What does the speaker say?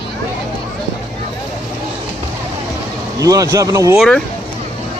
You want to jump in the water?